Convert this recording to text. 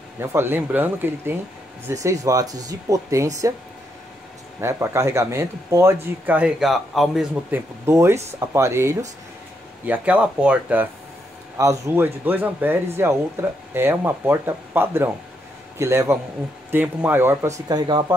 Eu falei, lembrando que ele tem 16 watts de potência, né, para carregamento. Pode carregar ao mesmo tempo dois aparelhos. E aquela porta azul é de 2 amperes e a outra é uma porta padrão, que leva um tempo maior para se carregar um aparelho.